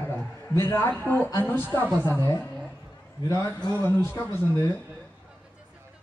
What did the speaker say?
विराट को अनुष्का पसंद है। विराट को अनुष्का पसंद है।